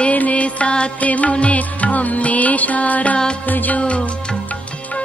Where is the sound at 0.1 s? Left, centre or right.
Left.